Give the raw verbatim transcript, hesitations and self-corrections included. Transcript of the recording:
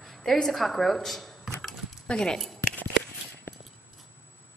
There is a cockroach. Look at it.